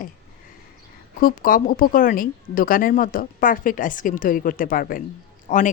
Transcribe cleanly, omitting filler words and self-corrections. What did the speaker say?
খুব কম উপকরণেই দোকানের মতো perfect ice cream তৈরি করতে পারবেন। অনেক।